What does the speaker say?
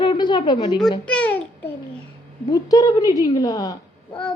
ஒன்றும் சாப்பிட மாட்டீங்களா? புத்தரை பண்ணிட்டீங்களா?